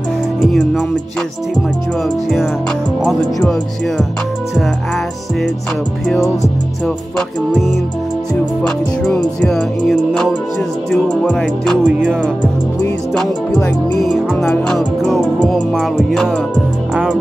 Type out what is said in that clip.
And you know I'ma just take my drugs, yeah. All the drugs, yeah. To acid, to pills, to fucking lean, to fucking shrooms, yeah. And you know, just do what I do, yeah. Please don't be like me, I'm not a good role model, yeah. I